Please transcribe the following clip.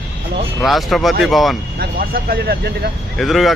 రాష్ట్రపతి భవన్ నాకు WhatsApp call చేయండి అర్జెంటుగా. ఎదురుగా.